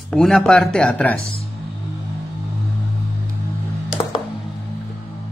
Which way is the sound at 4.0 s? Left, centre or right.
Centre.